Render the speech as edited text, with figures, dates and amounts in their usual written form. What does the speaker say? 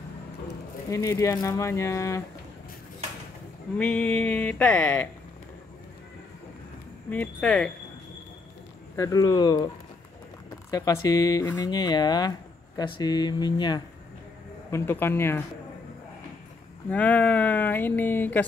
Ini dia namanya mie tek. Mie tek. Kita dulu. Saya kasih ininya ya, kasih minyak bentukannya. Nah, ini.